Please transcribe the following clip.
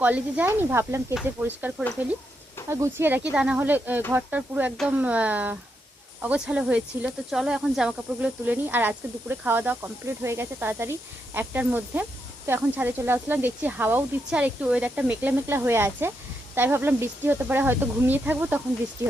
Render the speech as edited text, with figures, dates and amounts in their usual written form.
কলেজে যায়নি, ভাবলাম কেচে পরিষ্কার করে ফেলি আর গুছিয়ে রাখি, তা না হলে ঘরটার পুরো একদম অগোছালো হয়েছিল। তো চলো এখন জামা কাপড়গুলো তুলে নিই। আর আজকে দুপুরে খাওয়া দাওয়া কমপ্লিট হয়ে গেছে তাড়াতাড়ি একটার মধ্যে। তো এখন ছাদে চলে আসলাম, দেখছি হাওয়াও দিচ্ছে আর একটু ওয়েদারটা মেঘলা মেঘলা হয়ে আছে, তাই ভাবলাম বৃষ্টি হতে পারে, হয়তো ঘুমিয়ে থাকবো তখন বৃষ্টি।